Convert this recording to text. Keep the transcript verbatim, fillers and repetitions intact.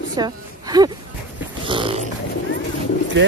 Все.